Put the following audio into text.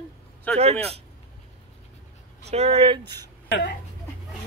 Serge, come here. Serge!